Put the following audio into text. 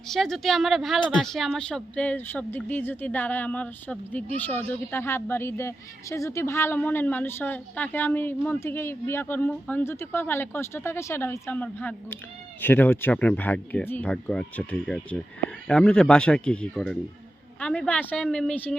সে যদি আমার ভালোবাসে, আমার সব সব দিক দিয়ে যদি দাঁড়ায়, আমার সব দিক দিয়ে সহযোগিতার হাত বাড়িয়ে দেয়, সে যদি ভালো মনের মানুষ হয়, তাকে আমি মন থেকেই বিয়া করবো। এখন যদি কপালে কষ্ট থাকে, সেটা হচ্ছে আমার ভাগ্য। সেটা হচ্ছে আপনার ভাগ্য। জি। ভাগ্য। আচ্ছা, ঠিক আছে। আপনি তো বাসায় কি কি করেন? আমি বাসায় মেশিন।